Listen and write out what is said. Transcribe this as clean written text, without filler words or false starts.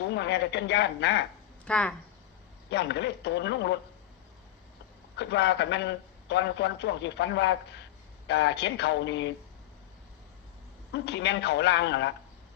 งมาแน่แต่จนย่านนะ ค่ะ ย่านก็เลยโตนลงรถคิดว่ากันมันตอนช่วงที่ฝันว่าเขียนเขานี่มันสิแม่นเขาลางอ่ะล่ะ